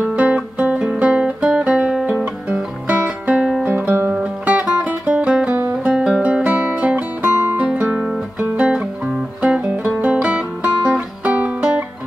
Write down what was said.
(no speech)